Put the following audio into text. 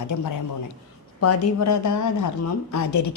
ആദ്യം പറയാൻ പോണേ പതിവ്രതാ ധർമ്മം ആചരിക്കുക.